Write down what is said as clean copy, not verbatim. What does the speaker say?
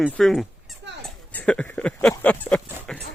Фим.